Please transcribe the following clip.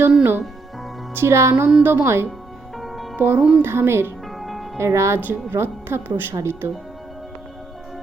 জন্য চিরানন্দময় পরমধামের রাজরথা প্রসারিত।